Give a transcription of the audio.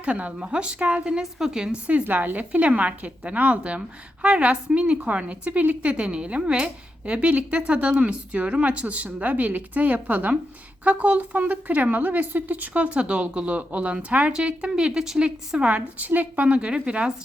Kanalıma hoş geldiniz. Bugün sizlerle File Market'ten aldığım Harras mini korneti birlikte deneyelim ve birlikte tadalım istiyorum. Açılışını da birlikte yapalım. Kakaolu fındık kremalı ve sütlü çikolata dolgulu olanı tercih ettim. Bir de çileklisi vardı. Çilek bana göre biraz